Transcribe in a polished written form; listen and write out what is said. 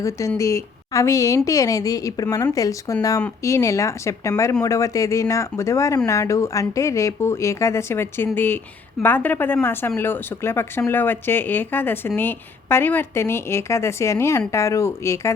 జరుగుతుంది. అవి ఏంటి అనేది ఇప్పుడు మనం తెలుసుకుందాం. ఈ నెల సెప్టెంబర్ 3వ తేదీన బుధవారం నాడు అంటే రేపు ఏకాదశి వచ్చింది. భాద్రపద మాసంలో శుక్లపక్షంలో వచ్చే ఏకాదశిని పరివర్తిని ఏకాదశి అని అంటారు.